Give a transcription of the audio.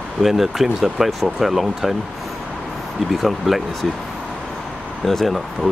When the cream is applied for quite a long time, it becomes black, you see. You understand or not? The whole